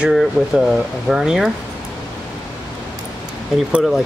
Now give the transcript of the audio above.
Measure it with a vernier, and you put it like